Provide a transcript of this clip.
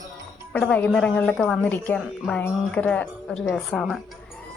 ഇവിടെ വൈകുന്നേരങ്ങളിലൊക്കെ വന്നിരിക്കാൻ ഭയങ്കര ഒരു രസമാണ്.